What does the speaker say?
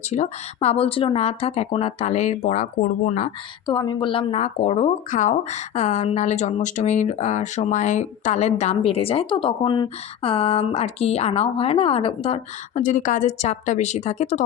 ছিল। মা বলছিল না থাক, এখন আর তালের বড়া করব না। তো আমি বললাম না করো, খাও, নাহলে জন্মাষ্টমীর সময় তালের দাম বেড়ে যায়, তো তখন আর কি আনাও হয় না, আর ধর যদি কাজের চাপটা বেশি থাকে তো।